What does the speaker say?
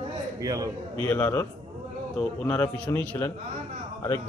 বিএলআরওর। তো ওনারা পিছনেই ছিলেন। আরেক।